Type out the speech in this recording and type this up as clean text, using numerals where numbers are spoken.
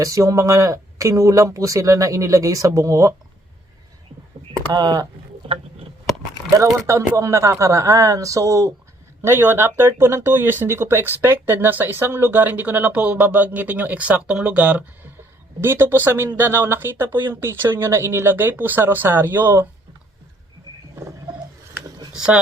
Yung mga kinulam po sila na inilagay sa bungo. 2 taon po ang nakakaraan. So, ngayon, after po ng 2 years, hindi ko pa expected na sa isang lugar, hindi ko na lang po babanggitin yung eksaktong lugar, dito po sa Mindanao, nakita po yung picture nyo na inilagay po sa Rosario. Sa